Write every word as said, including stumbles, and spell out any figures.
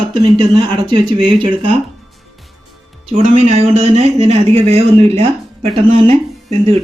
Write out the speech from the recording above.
പത്ത് മിനിറ്റ് ഒന്ന് അടച്ചു വെച്ച് വേവിച്ചെടുക്കാം. ചൂടമീൻ ആയതുകൊണ്ട് തന്നെ ഇതിന് അധികം വേവൊന്നുമില്ല, പെട്ടെന്ന് തന്നെ വെന്ത് കിട്ടും.